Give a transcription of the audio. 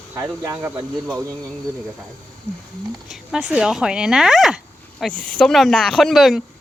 ขายทุกอย่างครับอันยืนเว้ายังอยู่นี่ก็ขาย มาเสือเอาข่อยแน่นะเอาสิสมน้ำหน้าคนเบิง